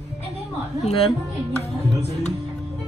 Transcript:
Em thấy mệt lắm, Nên. Em muốn về nhà. Thì lên xe đi.